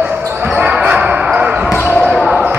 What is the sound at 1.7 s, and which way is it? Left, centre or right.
Basketball bounce, left.